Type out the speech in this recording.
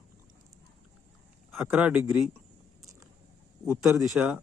11 degree उत्तर दिशा.